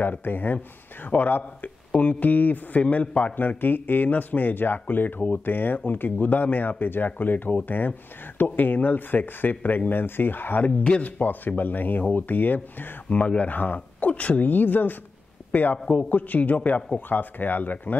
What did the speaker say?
करते हैं और आप उनकी फीमेल पार्टनर की एनस में एजैकुलेट होते हैं, उनकी गुदा में आप एजैकुलेट होते हैं, तो एनल सेक्स से प्रेगनेंसी हरगिज़ पॉसिबल नहीं होती है। मगर हाँ, कुछ रीजंस पे आपको, कुछ चीज़ों पे आपको खास ख्याल रखना।